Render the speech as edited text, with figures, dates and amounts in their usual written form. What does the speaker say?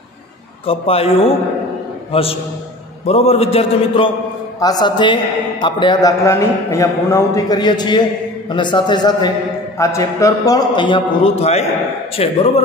કપાયું હશે. બરોબર વિદ્યાર્થી મિત્રો, આ સાથે આપણે આ દાખલાની અહીંયા પૂર્ણાહુતિ કરીએ છીએ અને સાથે સાથે આ ચેપ્ટર પણ અહીંયા પૂરું થાય છે. બરોબર.